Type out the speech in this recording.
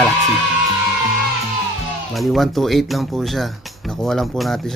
Galaxy. Bali 128 lang po siya. Nakuha lang po natin siya.